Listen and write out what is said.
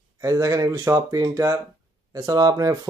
এই যে দেখেন, এগুলি সব প্রিন্টার। এছাড়াও আপনি।